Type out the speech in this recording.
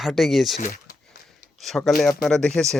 হাটে গিয়েছিল। সকালে আপনারা দেখেছেন।